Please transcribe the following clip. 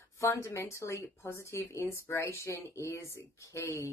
Fundamentally, positive inspiration is key.